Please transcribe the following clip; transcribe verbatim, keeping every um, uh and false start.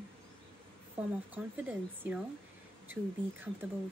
Form of confidence, you know, to be comfortable.